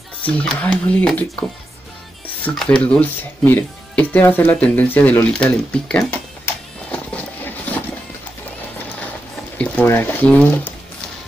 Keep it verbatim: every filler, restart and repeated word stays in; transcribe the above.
Sí, ay, huele bien rico. Súper dulce. Miren, este va a ser la tendencia de Lolita Lempicka. Y por aquí.